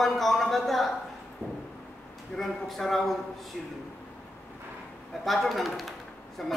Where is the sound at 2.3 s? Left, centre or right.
Centre.